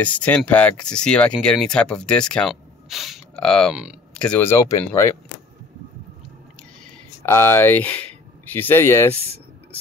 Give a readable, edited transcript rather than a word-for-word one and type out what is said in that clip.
This 10 pack to see if I can get any type of discount, because it was open, right? She said yes.